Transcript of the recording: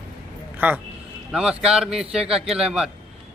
हां. नमस्कार, मी शेख अकील अहमद.